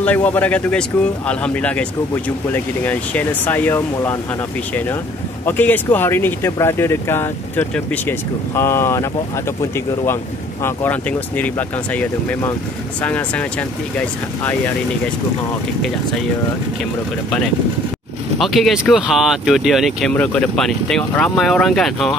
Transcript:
Wabarakatuh guysku. Alhamdulillah guysku, berjumpa lagi dengan channel saya, Molan Hanafi Channel. Okey guysku, hari ni kita berada dekat Turtle Beach guysku. Ha, nampak ataupun tiga ruang. Ha, korang tengok sendiri belakang saya tu, memang sangat-sangat cantik guys air hari ni guysku. Ha, okey, kejap saya kamera ke depan eh. Okey guysku, ha tu dia ni kamera ke depan ni. Tengok ramai orang kan. Ha,